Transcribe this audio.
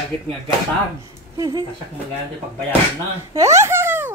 Agit nga gatang. Kasak maganda pagbayaran na.